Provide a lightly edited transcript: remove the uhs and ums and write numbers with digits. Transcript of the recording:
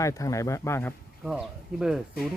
ทางไหนบ้างครับ ก็ที่เบอร์